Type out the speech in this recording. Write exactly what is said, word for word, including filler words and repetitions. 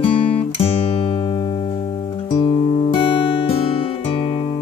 (no speech)